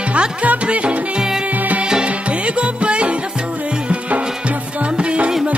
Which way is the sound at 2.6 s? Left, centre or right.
Right.